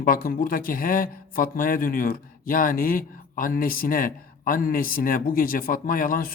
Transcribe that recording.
Bakın buradaki H Fatma'ya dönüyor. Yani annesine bu gece Fatma yalan